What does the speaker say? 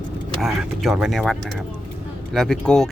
ไปจอดไว้ในวัดนะครับ แล้วพี่โก้